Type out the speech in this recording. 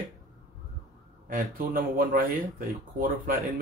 And tool number one right here, the quarter flat end.